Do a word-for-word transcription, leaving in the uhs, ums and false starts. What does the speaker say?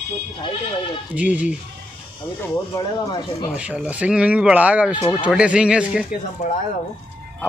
जी जी अभी तो बहुत बढ़ेगा माशाल्लाह। माशाल्लाह सिंग विंग भी बढ़ाएगा अभी, छोटे सिंग है इसके, सब बढ़ाएगा वो।